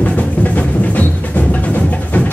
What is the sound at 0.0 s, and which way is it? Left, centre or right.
Music, left.